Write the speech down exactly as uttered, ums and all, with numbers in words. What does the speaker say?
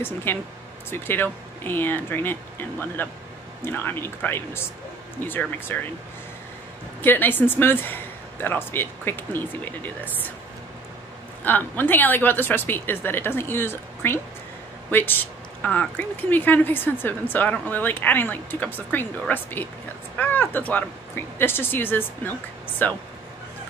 Some canned sweet potato and drain it and blend it up. You know, I mean, you could probably even just use your mixer and get it nice and smooth. That'd also be a quick and easy way to do this. Um, one thing I like about this recipe is that it doesn't use cream, which uh, cream can be kind of expensive, and so I don't really like adding like two cups of cream to a recipe because ah, that's a lot of cream. This just uses milk, so.